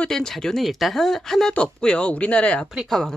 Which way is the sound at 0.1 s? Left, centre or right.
Centre.